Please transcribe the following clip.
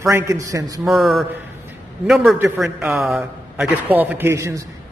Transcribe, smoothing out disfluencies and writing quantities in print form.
Frankincense, myrrh, number of different, I guess, qualifications.